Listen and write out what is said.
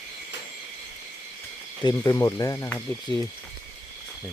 เต็มไปหมดแล้วนะครับ FC.